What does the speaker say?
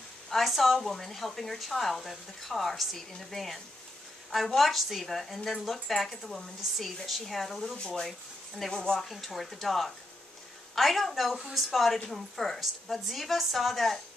I saw a woman helping her child out of the car seat in a van. I watched Zivah and then looked back at the woman to see that she had a little boy and they were walking toward the dock. I don't know who spotted whom first, but Zivah saw that